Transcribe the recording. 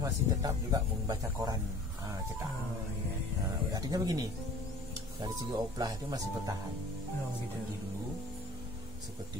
Masih tetap juga membaca koran cetak. Oh, iya. Artinya begini, dari segi oplah itu masih bertahan. Oh, gitu. Seperti dulu, seperti.